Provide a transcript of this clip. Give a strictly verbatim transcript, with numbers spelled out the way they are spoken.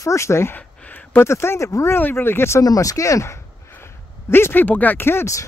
First thing. But the thing that really, really gets under my skin, these people got kids.